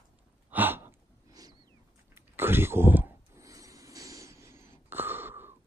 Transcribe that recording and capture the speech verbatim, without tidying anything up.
아, 그리고 그